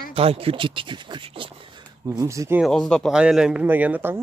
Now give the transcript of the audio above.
Qani, yur, ketdik, yur, yur. Sekin Ozoda opa ayalang bilmaganda.